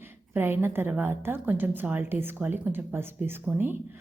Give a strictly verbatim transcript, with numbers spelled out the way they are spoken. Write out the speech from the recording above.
Fry అయిన తర్వాత కొంచెం సాల్ట్ వేసుకోవాలి, కొంచెం పసుపు వేసుకొని.